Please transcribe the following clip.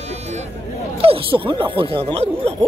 السوق بالمعقول، كنهضر معاك بالمعقول.